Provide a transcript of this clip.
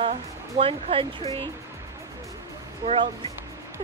One country, world.